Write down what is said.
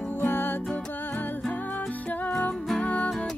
טובה לשמיים.